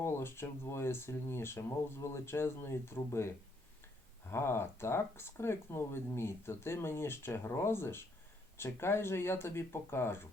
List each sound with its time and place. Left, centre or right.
0.0 s speech: left